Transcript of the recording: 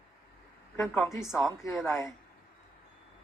เครื่องกรองที่ 2 คืออะไร?